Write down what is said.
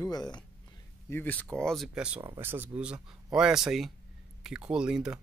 Viu, galera? De viscose, pessoal. Essas blusas. Olha essa aí. Que cor linda.